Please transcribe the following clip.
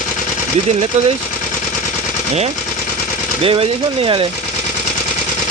દીદીને લેતો જઈશ? હે, બે વાગે જઈશો ને હાલે?